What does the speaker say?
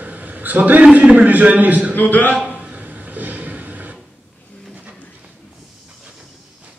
Смотрели фильм «Иллюзионист»? Ну да.